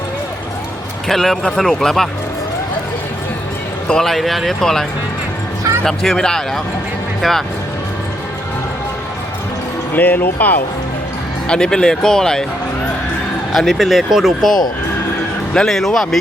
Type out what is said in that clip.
แค่เริ่มก็สนุกแล้วป่ะ ตัวอะไรเนี่ยอันนี้ตัวอะไรจำชื่อไม่ได้แล้ว ใช่ป่ะ เลรู้เปล่า อันนี้เป็นเลโก้อะไร อันนี้เป็นเลโก้ดูโป้ และเลรู้ว่ามี